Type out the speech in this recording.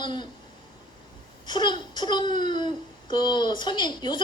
푸른 그 성인 요.